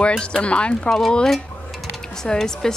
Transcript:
Worse than mine, probably. So it's